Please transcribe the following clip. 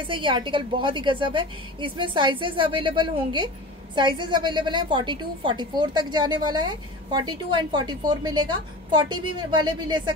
ये आर्टिकल बहुत ही गजब है। इसमें साइजेस अवेलेबल होंगे, साइजेस अवेलेबल हैं 42, 44 तक जाने वाला है। 42 एंड 44 मिलेगा, 40 भी वाले भी ले सकते।